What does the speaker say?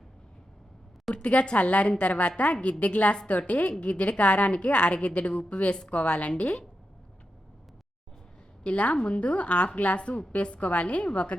పూర్తిగా చల్లారిన తర్వాత గిద్దె గ్లాస్ తోటి గిద్దెడి కారానికి అరగిద్దెడు ఉప్పు వేసుకోవాలండి. ఇలా ముందు హాఫ్ గ్లాసు ఉప్పు వేసుకోవాలి. ఒక